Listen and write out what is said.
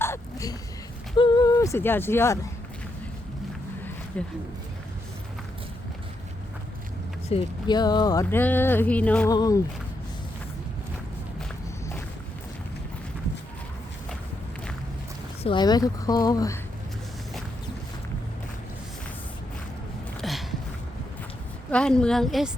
สุดยอด สุดยอด สุดยอดเด้อพี่น้อง สวยไหมทุกคน บ้านเมืองเอส